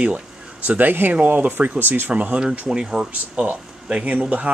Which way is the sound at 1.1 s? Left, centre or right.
Right.